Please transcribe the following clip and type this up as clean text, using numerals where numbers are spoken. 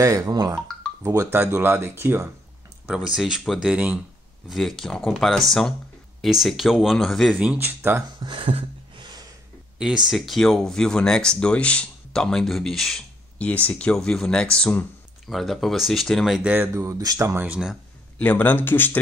Vamos lá. Vou botar do lado aqui, ó, para vocês poderem ver aqui uma comparação. Esse aqui é o Honor V20, tá? Esse aqui é o Vivo Nex 2, tamanho dos bichos. E esse aqui é o Vivo Nex 1. Agora dá para vocês terem uma ideia dos tamanhos, né? Lembrando que os